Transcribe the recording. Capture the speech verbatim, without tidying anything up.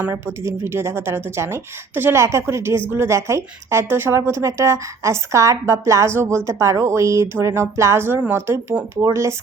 আমার প্রতিদিন ভিডিও দেখো তারা তো জানোই। তো চলো এক এক করে ড্রেসগুলো দেখাই। তো সবার প্রথমে একটা স্কার্ট বা প্লাজো বলতে পারো, ওই ধরে নাও প্লাজোর মতোই পরলে।